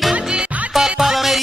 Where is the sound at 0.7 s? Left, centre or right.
Centre.